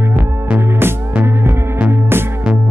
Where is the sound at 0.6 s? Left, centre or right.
Right.